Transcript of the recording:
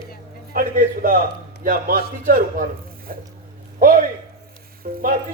आणि ते सुद्धा या मातीच्या रूपानं. होय, माती.